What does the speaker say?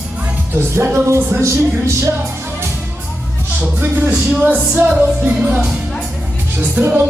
Хтось злякано зночі кричав, щоб не кришилася родина, щось треба.